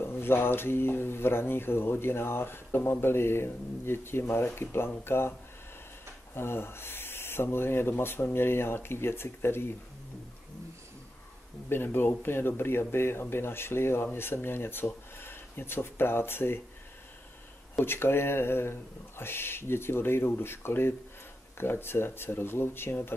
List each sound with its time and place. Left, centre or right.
0.0 s speech: left
6.3 s speech: left
11.7 s speech: left
17.7 s speech: left